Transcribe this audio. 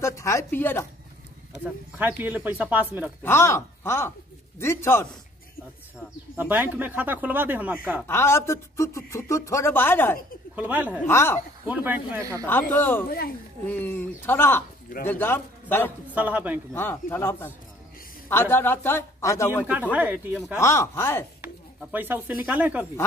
तो खाए पिए ना। अच्छा, खाए पिए ले पैसा पास में रखते हैं? हाँ हाँ जी सर। अच्छा, तो बैंक में खाता खुलवा दे हम आपका? हाँ, अब तो तू थोड़े बाहर है। खुलवाल है? हाँ। कौन बैंक में है खाता? आप तो थड़ा बैंक। सलाह बैंक में। हाँ, सलाह बैंक। आधा रहता है आधा। एटीएम कार्ड है? ATM card? हाँ है। पैसा उससे निकाले कभी?